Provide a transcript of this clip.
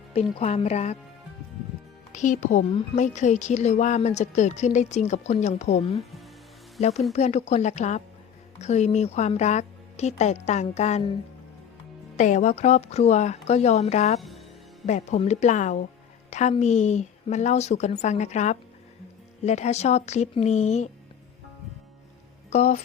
เป็นความรัก ที่ผมไม่เคยคิดเลยว่ามันจะเกิดขึ้นได้จริงกับคนอย่างผม แล้วเพื่อนๆทุกคนล่ะครับ เคยมีความรักที่แตกต่างกัน แต่ว่าครอบครัวก็ยอมรับ แบบผมหรือเปล่า ถ้ามีมาเล่าสู่กันฟังนะครับ และถ้าชอบคลิปนี้ ก็